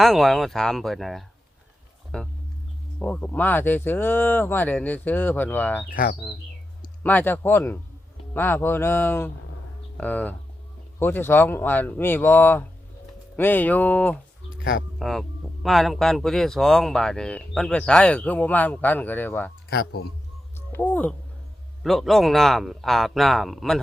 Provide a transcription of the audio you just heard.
งว่ามาถามเพิ่นน่ะ เออ โอ้มาซื่อๆมาเด่นซื่อๆเพิ่นว่า ครับ เออ มาจากคน มาผู้หนึ่ง เออ ผู้ที่สองว่ามีบ่ มีอยู่ ครับ เออมานำกันผู้ที่สองบาดนี้มันไปไสคือบ่มานำกันก็ได้ว่า ครับผม โอ้ ลงน้ำอาบน้ำมัน